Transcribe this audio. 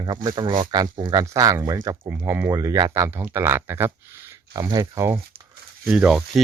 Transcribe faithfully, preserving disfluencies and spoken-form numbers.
นะครับไม่ต้องรอการปรุงการสร้างเหมือนกับกลุ่มฮอร์โมนหรือยาตามท้องตลาดนะครับ ทำให้เขา มีดอกที่